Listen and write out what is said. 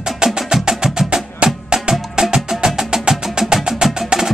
(no speech)